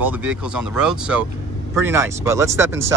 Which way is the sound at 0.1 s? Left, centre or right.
Centre.